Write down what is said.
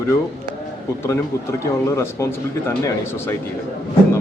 ഓരോ പുത്രനും പുത്രിക്കുമുള്ള റെസ്പോൺസിബിലിറ്റി തന്നെയാണ് ഈ സൊസൈറ്റിയിൽ.